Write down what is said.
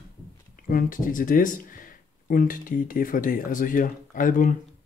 Und die CDs und die DVD. Also hier Album.